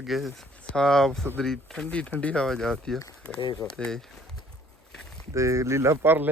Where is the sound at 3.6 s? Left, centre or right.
Centre.